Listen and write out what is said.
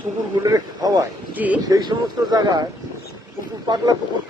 কুকুরগুলো খাওয়ায়, সেই সমস্ত জায়গায় কুকুর, পাগলা কুকুর।